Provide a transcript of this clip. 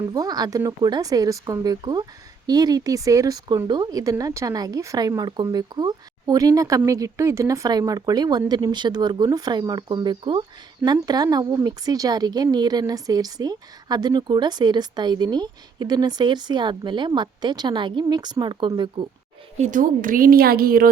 ಅದನ್ನು ಕೂಡ ಸೇರಿಸ್ಕೊಬೇಕು. ಈ ರೀತಿ ಸೇರಿಸ್ಕೊಂಡು ಇದನ್ನು ಚೆನ್ನಾಗಿ ಫ್ರೈ ಮಾಡ್ಕೊಬೇಕು. ಉರಿನ ಕಮ್ಮಿಗಿಟ್ಟು ಇದನ್ನು ಫ್ರೈ ಮಾಡ್ಕೊಳ್ಳಿ. 1 ನಿಮಿಷದವರೆಗೂ ಫ್ರೈ ಮಾಡ್ಕೊಬೇಕು. ನಂತರ ನಾವು ಮಿಕ್ಸಿ ಜಾರಿಗೆ ನೀರನ್ನು ಸೇರಿಸಿ ಅದನ್ನು ಕೂಡ ಸೇರಿಸ್ತಾ ಇದ್ದೀನಿ. ಇದನ್ನು ಸೇರಿಸಿ ಆದಮೇಲೆ ಮತ್ತೆ ಚೆನ್ನಾಗಿ ಮಿಕ್ಸ್ ಮಾಡ್ಕೊಬೇಕು. ಇದು ಗ್ರೀನಿಯಾಗಿ ಇರೋ.